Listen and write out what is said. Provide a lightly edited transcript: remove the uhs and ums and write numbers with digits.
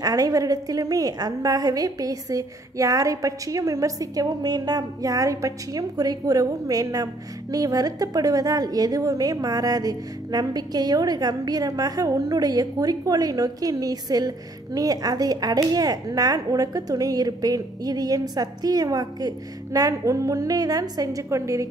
அனைவரிடத்திலுமே அன்பாகவே பேசு. யாரை பற்றியும் விமர்சிக்கவும் வேண்டாம், யாரை பற்றியும் குறை கூறவும் வேண்டாம். நீ வருத்தப்படுவதால் எதுவுமே மாறாது. நம்பிக்கையோடு கம்பீரமாக உன்னுடைய குறிக்கோளை நோக்கி நீ செல். நீ அதை அடைய நான் உனக்கு துணை இருப்பேன். இது என் சத்திய வாக்கு. நான் உன் முன்னே தான் சென்று கொண்டிருக்கிறேன்.